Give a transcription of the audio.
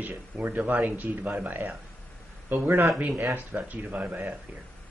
We're dividing g divided by f. But we're not being asked about g divided by f here.